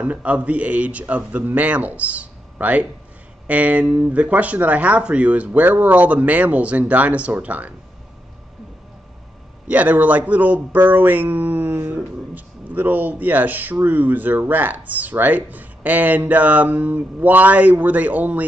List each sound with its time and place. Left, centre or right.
0.0 s speech: right
9.7 s speech: right
11.9 s speech: right